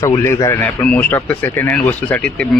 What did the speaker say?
उल्लेख झाला नाही, पण most of the second hand वस्तूसाठी ते.